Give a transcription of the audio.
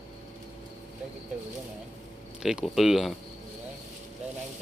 Đây cái từ đây này. Cây cổ từ hả? Đây là anh.